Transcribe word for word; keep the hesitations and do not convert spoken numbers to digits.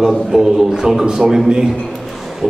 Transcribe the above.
Bol celkom solidný.